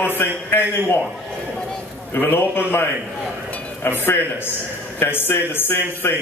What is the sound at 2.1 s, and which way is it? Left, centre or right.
A man's voice, left.